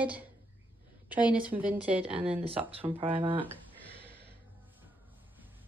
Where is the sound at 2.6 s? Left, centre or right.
Centre.